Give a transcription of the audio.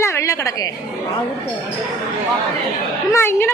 வெளில கிடக்கு. அம்மா இங்கே.